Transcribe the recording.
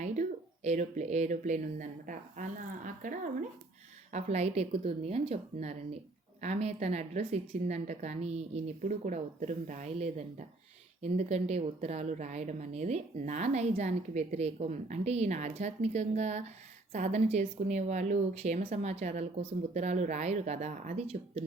Night aeroplane ఉందన్నమాట. అలా అక్కడ ఆమె ఆ ఫ్లైట్ ఎక్కుతుంది అని చెప్తున్నారండి. ఆమె తన అడ్రస్ ఇచ్చిందంట, కానీ ఈయన ఎప్పుడు కూడా ఉత్తరం రాయలేదంట. ఎందుకంటే ఉత్తరాలు రాయడం అనేది నా నైజానికి వ్యతిరేకం. అంటే ఈయన ఆధ్యాత్మికంగా సాధన చేసుకునే వాళ్ళు క్షేమ సమాచారాల కోసం ఉత్తరాలు రాయరు కదా, అది చెప్తున్నారు.